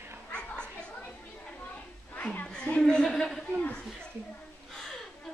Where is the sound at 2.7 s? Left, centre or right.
Centre.